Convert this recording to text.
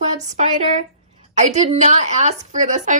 Web spider. I did not ask for this.